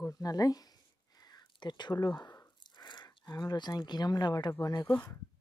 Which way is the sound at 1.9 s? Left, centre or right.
Left.